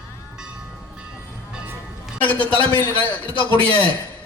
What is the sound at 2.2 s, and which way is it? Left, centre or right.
Speech, left.